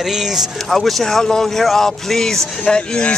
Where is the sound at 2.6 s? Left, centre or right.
Centre.